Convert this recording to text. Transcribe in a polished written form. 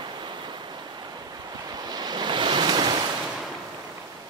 (no speech)